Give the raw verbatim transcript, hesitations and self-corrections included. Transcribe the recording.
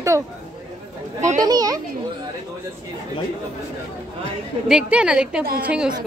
Photo photo नहीं है। देखते हैं ना, देखते हैं, पूछेंगे उसको।